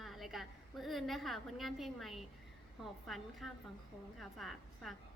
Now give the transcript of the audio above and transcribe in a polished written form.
แล้วก็มื้ออื่นนะคะผลงานเพลงใหม่หอบฝันข้ามฝั่งโค้งค่ะฝาก